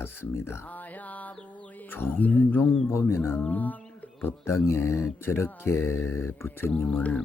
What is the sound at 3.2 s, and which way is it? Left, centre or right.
Mantra, left.